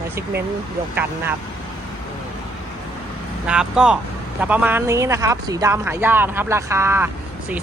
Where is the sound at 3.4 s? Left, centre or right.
Centre.